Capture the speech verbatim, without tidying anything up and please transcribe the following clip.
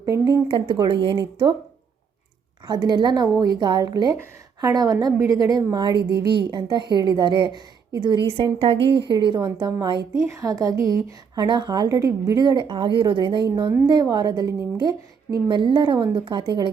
Pending ಕಂತುಗಳು ಏನಿತ್ತು ಅದನ್ನೆಲ್ಲ ನಾವು ಈಗಾಗಲೇ ಹಣವನ್ನು ಬಿಡುಗಡೆ ಮಾಡಿದ್ದೀವಿ ಅಂತ ಹೇಳಿದ್ದಾರೆ. ಇದು ರೀಸೆಂಟಾಗಿ ಹೇಳಿರುವಂಥ ಮಾಹಿತಿ. ಹಾಗಾಗಿ ಹಣ ಆಲ್ರೆಡಿ ಬಿಡುಗಡೆ ಆಗಿರೋದ್ರಿಂದ ಇನ್ನೊಂದೇ ವಾರದಲ್ಲಿ ನಿಮಗೆ ನಿಮ್ಮೆಲ್ಲರ ಒಂದು ಖಾತೆಗಳಿಗೆ.